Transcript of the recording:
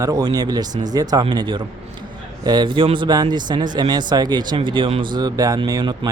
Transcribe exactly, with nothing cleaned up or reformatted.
Oynayabilirsiniz diye tahmin ediyorum. Ee, videomuzu beğendiyseniz emeğe saygı için videomuzu beğenmeyi unutmayın.